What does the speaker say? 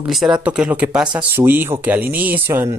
Glicerato, ¿qué es lo que pasa? Su hijo, que al inicio han